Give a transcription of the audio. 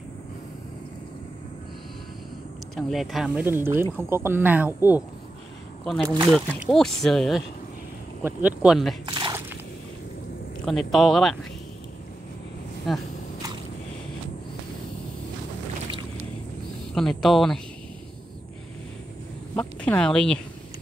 Chẳng lẽ thả mấy lần lưới mà không có con nào. Ô, con này cũng được này. Ôi giời ơi, quật ướt quần này. Con này to các bạn. À. Con này to này. Mắc thế nào đây nhỉ?